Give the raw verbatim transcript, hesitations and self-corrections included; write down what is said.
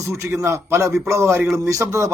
സൂക്ഷിക്കുന്ന പല വിപ്ലവകാരികളും നിശബ്ദത.